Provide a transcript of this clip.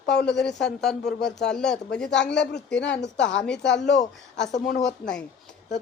पावलं जरी संतांबरोबर चाललं म्हणजे चांगल्या वृत्ती ना, नुसतं आम्ही चाललो असं म्हणून होत नाही. तर.